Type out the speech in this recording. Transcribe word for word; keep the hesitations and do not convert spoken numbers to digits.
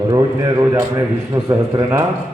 રોજ ને રોજ આપણે વિષ્ણુ સહસ્ત્રના.